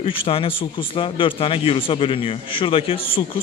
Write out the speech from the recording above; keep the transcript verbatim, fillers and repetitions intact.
üç tane sulcusla dört tane gyrus'a bölünüyor. Şuradaki sulcus.